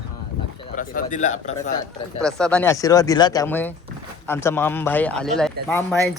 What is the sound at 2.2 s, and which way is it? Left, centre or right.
A man's voice, centre.